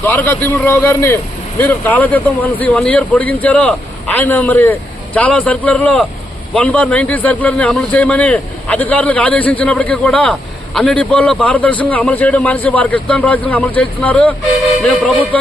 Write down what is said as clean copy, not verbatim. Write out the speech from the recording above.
ద్వారకా తిరుమలరావు గారిని మీరు కాలతీతం 1 ఇయర్ పొడిగించారో ఆయన మరి చాలా సర్క్యులర్లో 1/90 సర్క్యులర్ ని అమలు చేయమని అధికారులకు ఆదేశించినప్పటికీ కూడా అన్ని డిపోల్లో పారదర్శకంగా అమలు చేయడం మానేసి వారికి ఇష్టానురాజ్యంగా అమలు చేస్తున్నారు. మేము ప్రభుత్వం.